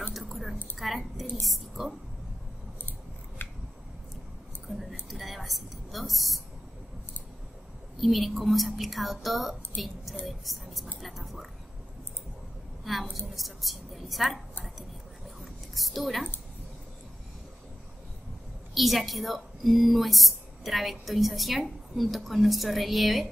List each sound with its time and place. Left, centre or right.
0.1 s keys jangling: centre
0.7 s a woman's voice: centre
3.4 s scissors: left
4.6 s a woman's voice: centre
8.0 s a woman's voice: centre
12.8 s a woman's voice: centre
15.4 s a sound: centre
18.8 s a woman's voice: centre